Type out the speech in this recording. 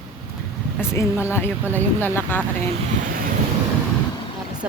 As in, malayo pala yung lalakarin para sa